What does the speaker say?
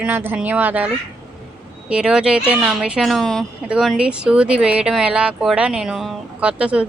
ధన్యవాదాలు. ఈరోజైతే నా మిషను ఇదిగోండి, సూది వేయడం ఎలా కూడా నేను కొత్త సూది.